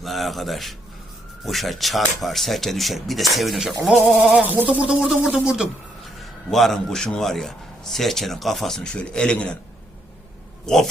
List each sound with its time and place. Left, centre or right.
0.0 s a man's voice: centre
4.0 s speech: centre
6.5 s a man's voice: centre
10.7 s speech: centre